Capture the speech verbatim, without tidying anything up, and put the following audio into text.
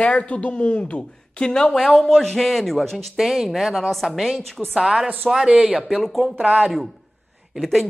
Deserto do mundo, que não é homogêneo. A gente tem, né, na nossa mente que o Saara é só areia, pelo contrário. Ele tem